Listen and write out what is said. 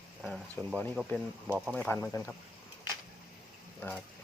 ส่วนบ่อนี้ก็เป็นบ่อพ่อแม่พันธุ์เหมือนกันครับ